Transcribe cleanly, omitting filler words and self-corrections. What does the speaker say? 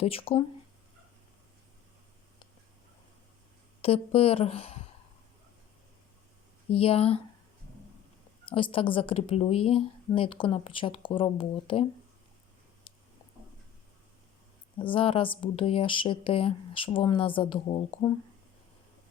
Тепер я ось так закріплю її нитку на початку роботи. Зараз буду я шити швом назад голку.